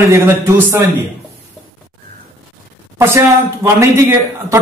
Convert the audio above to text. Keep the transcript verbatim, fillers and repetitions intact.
എഴുതിയേക്കുന്നത് to seventy. പക്ഷെ one എയ്റ്റിക്ക്.